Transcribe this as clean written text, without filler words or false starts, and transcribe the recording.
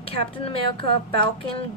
Captain America, Falcon,